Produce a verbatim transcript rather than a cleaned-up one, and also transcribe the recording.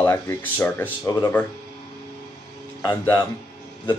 Electric Circus or whatever. And um, the